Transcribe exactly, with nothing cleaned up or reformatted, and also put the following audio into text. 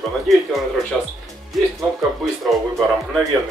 На девять километров в час. Есть кнопка быстрого выбора, мгновенный.